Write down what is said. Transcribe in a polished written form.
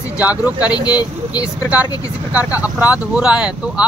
जागरूक करेंगे कि इस प्रकार के किसी प्रकार का अपराध हो रहा है तो आप।